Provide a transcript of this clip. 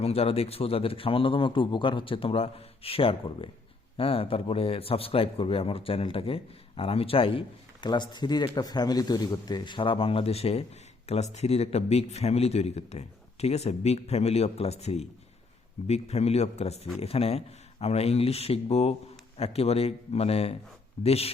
এবং যারা দেখছো, যাদের সামান্যতম একটু উপকার হচ্ছে, তোমরা শেয়ার করবে, হ্যাঁ, তারপরে সাবস্ক্রাইব করবে আমার চ্যানেলটাকে। আর আমি চাই ক্লাস থ্রির একটা ফ্যামিলি তৈরি করতে, সারা বাংলাদেশে ক্লাস থ্রির একটা বিগ ফ্যামিলি তৈরি করতে, ঠিক আছে? Big family of class three, big family of class three. এখানে আমরা ইংলিশ শিখব একেবারে মানে দেশ।